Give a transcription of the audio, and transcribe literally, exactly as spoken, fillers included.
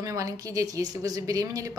Маленькие дети, если вы забеременели.